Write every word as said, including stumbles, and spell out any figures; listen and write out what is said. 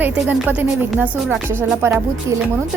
इथे गणपतीने विघ्नासूर राक्षसाला पराभूत केले म्हणून.